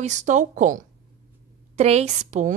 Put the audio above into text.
Estou com 3 pontos.